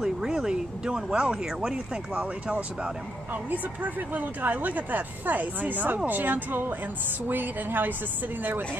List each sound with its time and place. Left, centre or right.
0.0 s speech: centre; by 7.9 s right